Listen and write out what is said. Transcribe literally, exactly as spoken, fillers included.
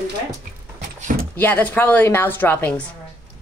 Yeah, that's probably mouse droppings.